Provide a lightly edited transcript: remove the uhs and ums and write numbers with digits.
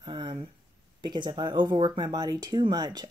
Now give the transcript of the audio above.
Because if I overwork my body too much,